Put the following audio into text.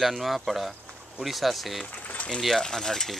नुआपाड़ा, उड़ीसा से India unheard के।